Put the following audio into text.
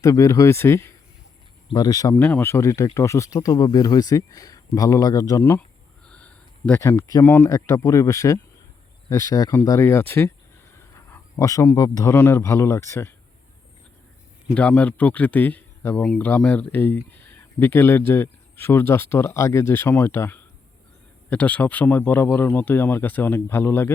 বের হয়েছি বাড়ির সামনে, আমার শরীরটা একটু অসুস্থ, তবু বের হয়েছি ভালো লাগার জন্য। দেখেন কেমন একটা পরিবেশে এসে এখন দাঁড়িয়ে আছি, অসম্ভব ধরনের ভালো লাগছে। গ্রামের প্রকৃতি এবং গ্রামের এই বিকেলের যে সূর্যাস্তর আগে যে সময়টা, এটা সব সময় বরাবরের মতোই আমার কাছে অনেক ভালো লাগে।